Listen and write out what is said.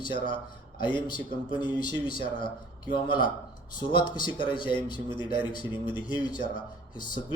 विचारा, IMC कंपनीविषयी विचारा किंवा मला सुरुवात कशी करायची IMCमध्ये, डायरेक्ट सेलिंगमध्ये हे विचारा. हे सगळे.